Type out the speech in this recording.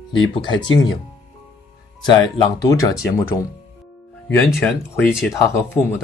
离不开经营。在《朗读者》节目中，袁泉回忆起他和父母的。